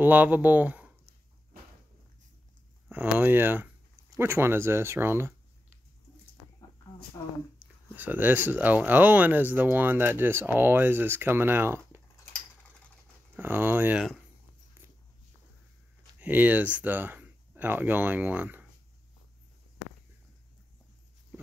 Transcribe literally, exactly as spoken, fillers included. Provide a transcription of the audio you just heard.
Lovable. Oh, yeah. Which one is this, Rhonda? Oh, Owen. So this is Owen. Owen is the one that just always is coming out. Oh, yeah. He is the outgoing one.